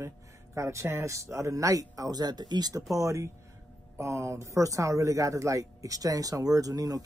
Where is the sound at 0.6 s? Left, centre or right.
Right.